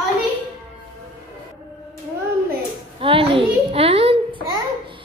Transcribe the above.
Ali. Muhammad. Ali and.